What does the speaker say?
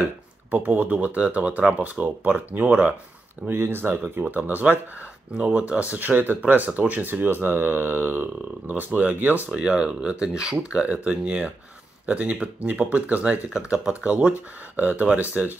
По поводу вот этого трамповского партнера, ну, я не знаю, как его там назвать, но вот Associated Press — это очень серьезное новостное агентство. Это не шутка, это не попытка, знаете, как-то подколоть товарища.